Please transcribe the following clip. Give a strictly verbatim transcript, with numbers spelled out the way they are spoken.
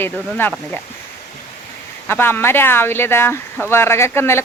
ഇതൊന്നും നടന്നില്ല. അപ്പം അമ്മ രാവിലെ ഇതാ വിറകൊക്കെ ഇന്നലെ.